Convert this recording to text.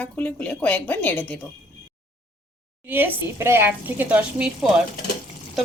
খুলে খুলে কয়েকবার নেড়ে দেব। ফিরে এসেছি প্রায় 8 থেকে 10 মিনিট পর। তো।